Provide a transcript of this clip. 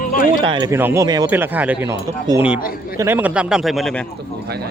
โอ้ตายเลยพี่น้องงัวแม่ว่าเป็นราคาเลยพี่น้องตัวผู้นี่จังไดมันก็ดำๆใส่หมดเลยแม่ ตัวผู้ภายใน